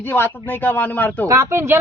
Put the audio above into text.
બીજી વાત જ નહીં કરવાની મારતો. કાપીને.